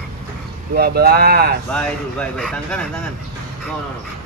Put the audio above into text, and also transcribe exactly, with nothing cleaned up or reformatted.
Dua belas. Bye dulu, bye, bye. Tangan kanan, tangan. No, no, no.